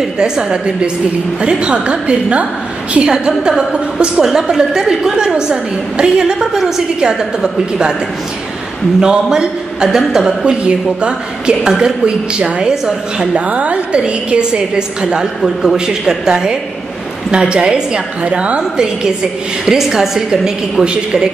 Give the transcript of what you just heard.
फिरता है सारा दिन रिज़्क के लिए। अरे भागा फिरना, ये अदम तवक्कुल, उसको अल्लाह पर लगता है बिल्कुल भरोसा नहीं है। अरे ये अल्लाह पर भरोसे की क्या अदम तवक्कुल की बात है। नॉर्मल अदम तवक्कुल ये होगा कि अगर कोई जायज़ और हलाल तरीके से रिज़्क हलाल कोशिश करता है, नाजायज़ या हराम तरीके से रिज़्क हासिल करने की कोशिश करेगा।